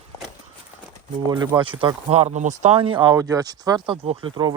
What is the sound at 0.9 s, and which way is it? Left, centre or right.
Speech, centre.